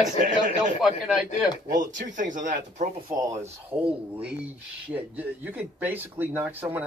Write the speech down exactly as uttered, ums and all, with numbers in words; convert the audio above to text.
You have no fucking idea. Well, two things on that. The propofol is holy shit. You could basically knock someone